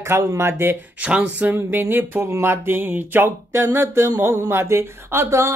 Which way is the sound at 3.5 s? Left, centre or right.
Right.